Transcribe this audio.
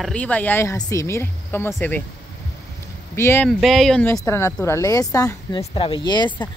Arriba ya es así, mire cómo se ve. Bien bello nuestra naturaleza, nuestra belleza.